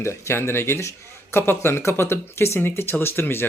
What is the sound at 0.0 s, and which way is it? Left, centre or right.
Speech, left.